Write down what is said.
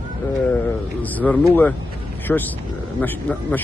Звернули щось на